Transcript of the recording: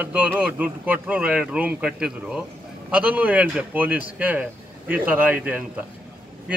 ದುಡ್ಡು ಕೊಟ್ಟರು, 2 ರೂಮ್ ಕಟ್ಟಿದ್ರು. ಅದನ್ನು ಹೇಳಿದೆ ಪೊಲೀಸ್ಗೆ ಈ ಥರ ಇದೆ ಅಂತ.